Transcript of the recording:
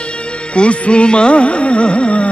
Kusuma.